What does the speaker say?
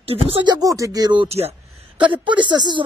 Musajja gwe otegeera otya? Kati policy.